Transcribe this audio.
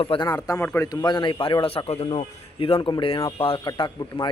ಸ್ವಲ್ಪ ಜನ ಅರ್ಥ ಮಾಡ್ಕೊಳ್ಳಿ. ತುಂಬ ಜನ ಈ ಪಾರಿವಾಳ ಸಾಕೋದನ್ನು ಇದು ಅನ್ಕೊಂಬಿಡಿ, ಏನಪ್ಪ ಕಟ್ಟಾಕ್ಬಿಟ್ಟು.